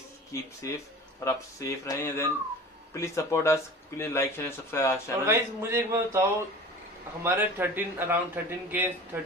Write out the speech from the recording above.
Keep safe और आप safe रहें। Then please support us, please like share subscribe our channel. और guys मुझे एक बात बताओ, हमारे अराउंड 13K।